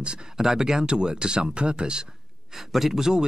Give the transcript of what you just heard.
And I began to work to some purpose. But it was always